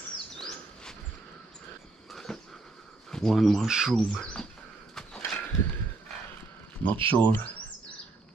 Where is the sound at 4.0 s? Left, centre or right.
Left.